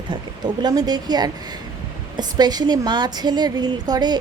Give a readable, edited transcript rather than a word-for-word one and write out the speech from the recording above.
থাকে, তো ওগুলো আমি দেখি। আর স্পেশালি মা ছেলে রিল করে।